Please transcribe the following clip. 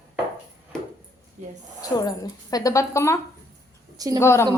చూడండి, పెద్ద బతుకమ్మ, చిన్న గౌరమ్మ.